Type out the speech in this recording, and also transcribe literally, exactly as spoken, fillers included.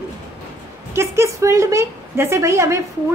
किस किस फील्ड में? जैसे भाई हमें फूड।